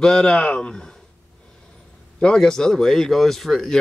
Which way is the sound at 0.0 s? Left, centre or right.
Centre.